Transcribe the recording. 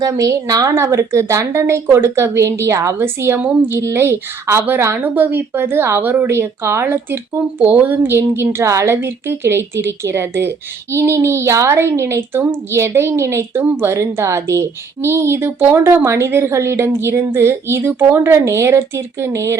தங்கமே, நான் அவருக்கு தண்டனை கொடுக்க வேண்டிய அவசியமும் இல்லை. அவர் அனுபவிப்பது அவருடைய காலத்திற்கும் போதும் என்கின்ற அளவிற்கு கிடைத்திருக்கிறது. இனி நீ யாரை நினைத்தும் எதை நினைத்தும் வருந்தாதே. நீ இது போன்ற மனிதர்களிடம் இருந்து இது போன்ற நேரத்திற்கு நேரம்.